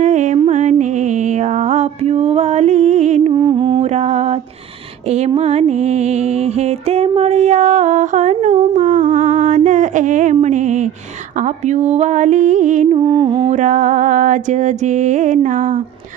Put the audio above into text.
એમને આપ્યું વાલીનું રાજ. એ મને હેતે મળ્યા હનુમાન, એમણે આપ્યું વાલીનું રાજ. જેના.